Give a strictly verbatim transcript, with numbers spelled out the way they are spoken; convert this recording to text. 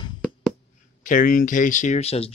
Carrying case here says